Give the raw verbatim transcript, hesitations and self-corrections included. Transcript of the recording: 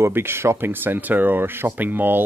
A big shopping center or a shopping mall.